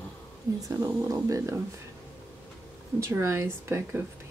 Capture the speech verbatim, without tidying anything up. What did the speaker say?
He's got a little bit of dry speck of